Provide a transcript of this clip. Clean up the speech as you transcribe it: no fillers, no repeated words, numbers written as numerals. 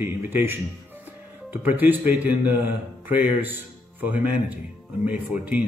Invitation to participate in the prayers for humanity on May 14th.